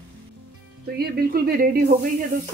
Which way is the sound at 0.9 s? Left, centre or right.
Right.